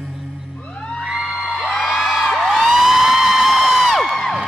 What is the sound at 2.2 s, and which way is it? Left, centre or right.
Crowd, centre.